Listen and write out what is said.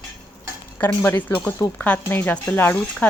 कारण बरेच लोक तूप खात नाही, जास्त लाडूच खात.